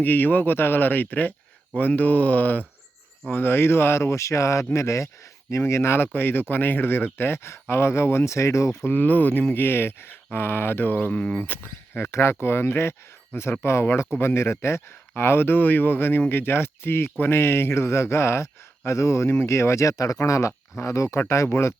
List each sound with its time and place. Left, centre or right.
0.0 s speech: left
3.3 s speech: left
5.5 s speech: left
6.1 s speech: left
8.9 s speech: left
9.6 s speech: left
11.2 s speech: left
11.4 s speech: left
12.1 s speech: left
21.5 s speech: left